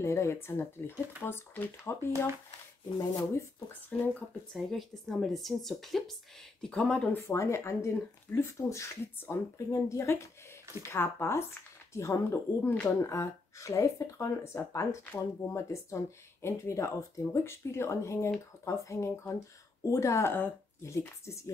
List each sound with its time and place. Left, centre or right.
0.0 s speech: left
3.0 s speech: left
3.9 s speech: left
4.6 s speech: centre
7.2 s speech: left
20.9 s speech: left